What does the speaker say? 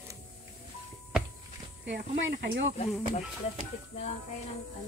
Kaya kumain na kayo. Mag-plastic na lang kayo ng ano.